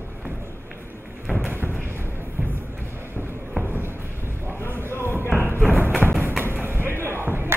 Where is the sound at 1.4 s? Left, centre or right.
Right.